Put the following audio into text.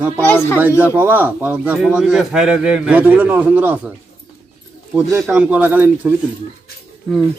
পাড়ার বাইর যা পাবা, পাড়ার যা পাবা, যে যতগুলো নরসুন্দর আছে প্রতিটা কাম করাকালীন ছবি তুলবি।